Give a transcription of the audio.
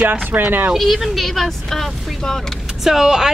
Just ran out. She even gave us a free bottle. So I